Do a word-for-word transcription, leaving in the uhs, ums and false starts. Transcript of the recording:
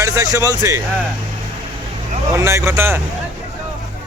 সাড়ে চারশো বলছে। অন্যায় কথা।